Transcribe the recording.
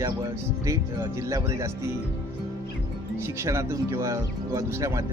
State जिल्ह्यामध्ये जास्ती शिक्षणातून किंवा दुसऱ्या माध्यम.